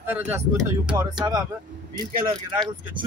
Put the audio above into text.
Darajasi o'ta yuqori, sababi vilkalarga нагрузка.